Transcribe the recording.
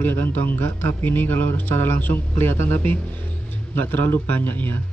Kelihatan atau enggak, tapi ini kalau secara langsung kelihatan tapi nggak terlalu banyak ya.